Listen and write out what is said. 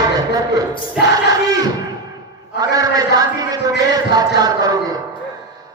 चाचा जी, अगर मैं जानती कि तुम मेरे साथ चाल करोगे।